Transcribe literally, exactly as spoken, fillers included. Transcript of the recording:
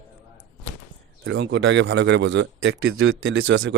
তাহলে অঙ্কটা আগে ভালো করে বোঝো। একটি ঝুড়িতে লিচু আছে।